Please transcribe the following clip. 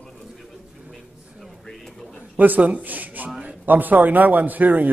Listen, I'm sorry, no one's hearing you.